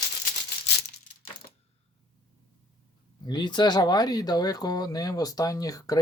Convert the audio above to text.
І це ж аварії далеко не в останніх країнах.